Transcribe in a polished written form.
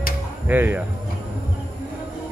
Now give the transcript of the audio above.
Area.